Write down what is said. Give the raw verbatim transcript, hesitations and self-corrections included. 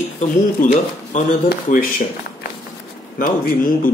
Move to the another question. Now we move to.